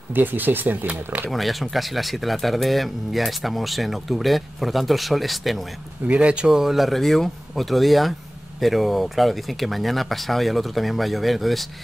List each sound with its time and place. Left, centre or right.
0.1 s speech: right
1.3 s speech: centre
6.0 s speech: right; by 11.6 s centre